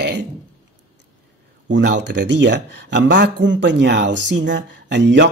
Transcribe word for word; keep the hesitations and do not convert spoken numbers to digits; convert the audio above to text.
Un altre dia em va acompanyar al cine en lloc.